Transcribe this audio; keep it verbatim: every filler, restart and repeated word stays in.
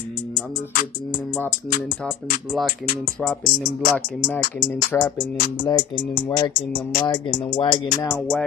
I'm just ripping and ropping and topping, blocking and tropping and blocking, macking and trapping and blacking and whacking and lagging and wagging out, wagging.